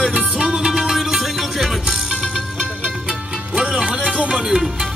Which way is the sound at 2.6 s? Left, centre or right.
Right.